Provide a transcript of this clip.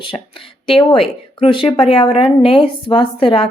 છે. તેઓએ કૃષિ પર્યાવરણને સ્વસ્થ.